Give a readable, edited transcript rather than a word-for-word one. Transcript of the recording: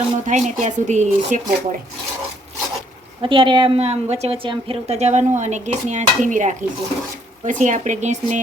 રંગનો થાય ને ત્યાં સુધી શેકવો પડે. અત્યારે આમ આમ વચ્ચે વચ્ચે આમ ફેરવતા જવાનું અને ગેસની આંચ ધીમી રાખી છે. પછી આપણે ગેસને